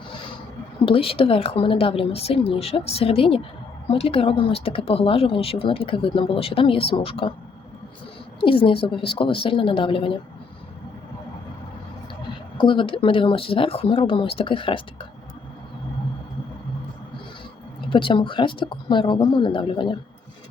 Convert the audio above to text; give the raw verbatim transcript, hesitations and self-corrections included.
Ближче до верху ми надавлюємо сильніше, всередині ми тільки робимо ось таке поглажування, щоб воно тільки видно було, що там є смужка. І знизу обов'язково сильне надавлювання. Коли ми дивимося зверху, ми робимо ось такий хрестик. І по цьому хрестику ми робимо надавлювання.